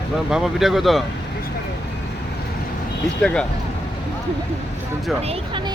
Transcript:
ভাপা পিঠা কত? 20 টাকা। শুনছো? এইখানে।